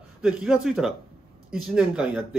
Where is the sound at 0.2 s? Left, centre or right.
Centre.